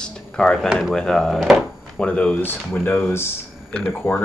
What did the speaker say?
Car I've been in with one of those windows in the corner.